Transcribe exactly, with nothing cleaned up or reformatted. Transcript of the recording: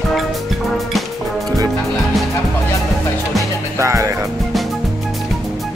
ข้างหลังนะครับขออนุญาตเปิดไฟโชว์นิดนึงนะครับ ได้เลยครับ